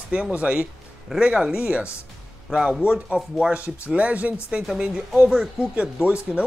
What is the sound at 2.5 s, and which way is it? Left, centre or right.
Speech, centre.